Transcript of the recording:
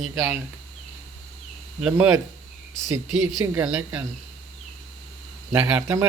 มีการ ละเมิดสิทธิซึ่งกันและกัน นะครับถ้าเมื่อ